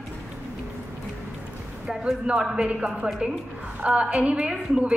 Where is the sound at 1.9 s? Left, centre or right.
Centre.